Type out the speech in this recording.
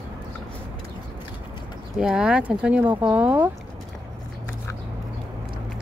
야, 천천히 먹어.